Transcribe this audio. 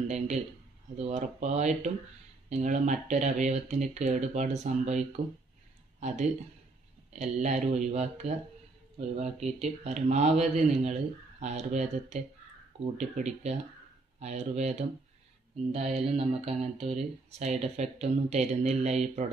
ഉണ്ടെങ്കിൽ അത് ഉറപ്പായിട്ടും നിങ്ങൾ മറ്റൊരവയവത്തിന് കേടുപാട് സംഭവിക്കും. അത് എല്ലാവരും ഒഴിവാക്കുക. ഒഴിവാക്കിയിട്ട് പരമാവധി നിങ്ങൾ ആയുർവേദത്തെ കൂട്ടിപ്പിടിക്കുക. ആയുർവേദം എന്തായാലും നമുക്കങ്ങനത്തെ ഒരു സൈഡ് എഫക്റ്റൊന്നും തരുന്നില്ല ഈ പ്രൊഡക്റ്റ്.